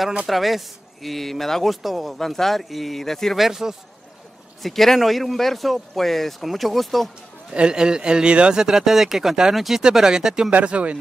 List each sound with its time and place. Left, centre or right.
0.3 s speech: centre
3.3 s speech: centre
7.5 s speech: centre
10.5 s speech: right